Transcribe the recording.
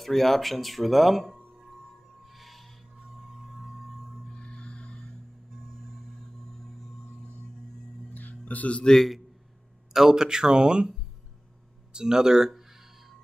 Three options for them. This is the El Patron. It's another